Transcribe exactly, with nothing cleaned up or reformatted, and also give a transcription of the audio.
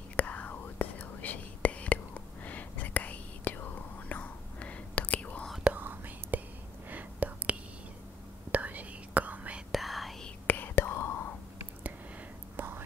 が映してる。世界中の時を止めて時閉じ込めたいけど。も。